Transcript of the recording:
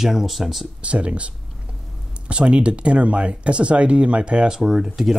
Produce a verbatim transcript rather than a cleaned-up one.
General sense settings. So I need to enter my S S I D and my password to get